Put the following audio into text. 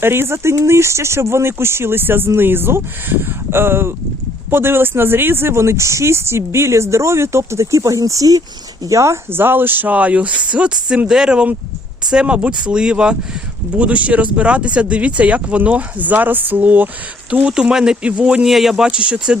Різати нижче, щоб вони кущилися знизу. Подивились на зрізи, вони чисті, білі, здорові, тобто такі пагінці я залишаю. От з цим деревом це, мабуть, слива. Буду ще розбиратися, дивіться, як воно заросло. Тут у мене півонія, я бачу, що це